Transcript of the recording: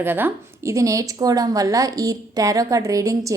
కదా. ఇది నేర్చుకోవడం వల్ల ఈ tarot card reading.